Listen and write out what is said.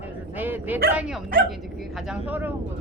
그래서 내 땅이 없는 게 이제 그게 가장 서러운 거.